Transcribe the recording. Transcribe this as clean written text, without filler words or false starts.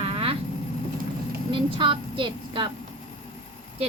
เน้นชอบ7กับ